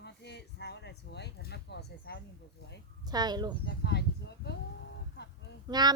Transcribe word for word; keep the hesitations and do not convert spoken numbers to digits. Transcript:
มาเทเช้าอะไรสวยขันมาก่อใส่เช้านี่บ่สวย ใช่ลูก จะขายนี่สวยเบ้อคักเลย งาม.